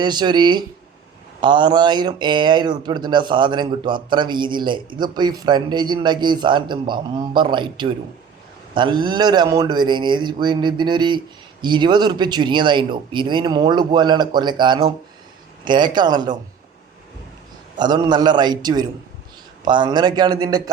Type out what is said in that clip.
ഏകദേശം ഒരു 6000 7000 ഉറുപ്പ്യ കൊടുത്തിട്ട് ആ സാധനം കിട്ടും. അത്ര വീതിയില്ലേ. ഇതിപ്പോൾ ഈ ഫ്രണ്ടേജ് ഉണ്ടാക്കിയ ഈ സാധനത്തിന് ബമ്പർ റേറ്റ് വരും, നല്ലൊരു എമൗണ്ട് വരും. ഇനി ഏത് ഇതിനൊരു 20 ഉറുപ്പ്യ ചുരുങ്ങിയതായിട്ടുണ്ടാവും. 20-ന് മുകളിൽ പോകാനാണ് കുറേ, കാരണം തേക്കാണല്ലോ, അതുകൊണ്ട് നല്ല റേറ്റ് വരും. അപ്പം അങ്ങനെയൊക്കെയാണ് ഇതിന്റെ.